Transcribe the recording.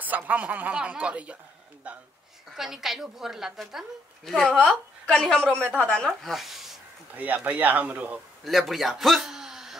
सब हम करैया। दान कनी काल्हो भोर ला ददन। हां हां कनी हमरो में धदा ना। भैया भैया हमरो हो। ले बुढ़िया फुस।